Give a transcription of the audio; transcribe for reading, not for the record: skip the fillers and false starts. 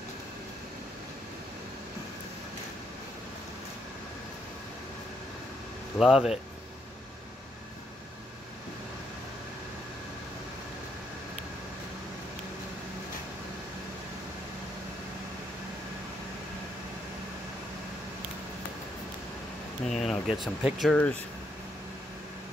Love it. And I'll get some pictures.